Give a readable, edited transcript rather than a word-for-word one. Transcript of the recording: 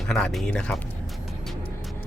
ขนาดนี้นะครับ